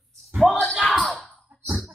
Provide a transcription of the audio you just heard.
Pull it down!